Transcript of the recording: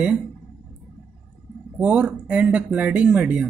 Core and cladding medium.